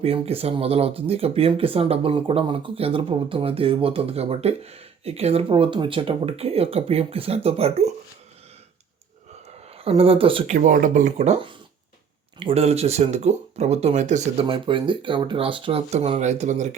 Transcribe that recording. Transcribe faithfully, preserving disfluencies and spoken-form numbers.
PM Kisan మొదలవుతుంది. ఇక PM Kisan డబ్బులను కూడా మనకు కేంద్ర ప్రభుత్వం అయితే ఇవ్వబోతుంది. కాబట్టి ఈ కేంద్ర ప్రభుత్వం ఇచ్చేటప్పటికి ఈ యొక్క పిఎం కిసాన్తో పాటు అన్నదాత సుఖీభవ డబ్బులను కూడా విడుదల చేసేందుకు ప్రభుత్వం అయితే సిద్ధమైపోయింది. కాబట్టి రాష్ట్ర వ్యాప్తంగా రైతులందరికీ.